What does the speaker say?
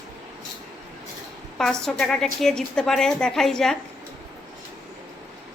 500 টাকাটা কে জিততে পারে দেখাই যাক।